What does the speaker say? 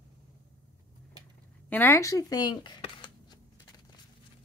And I actually think